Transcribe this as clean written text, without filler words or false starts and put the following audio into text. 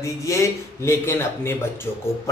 दीजिए, लेकिन अपने बच्चों को।